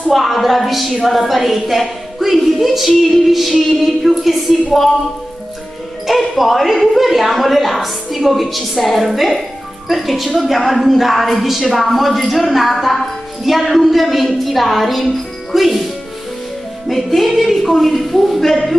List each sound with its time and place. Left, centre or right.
0.1 s a woman's voice: centre
6.0 s a woman's voice: centre
16.8 s a woman's voice: centre